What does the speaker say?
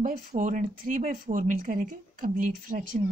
By 4 and 3/4 मिलकर एक complete fraction.